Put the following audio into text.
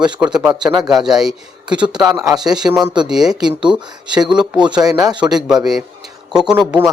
প্রবেশ করতে পারছে না গাজায়। কিছু ত্রাণ আসে সীমান্ত দিয়ে, কিন্তু সেগুলো পৌঁছায় না সঠিকভাবে। কখনো বোমা।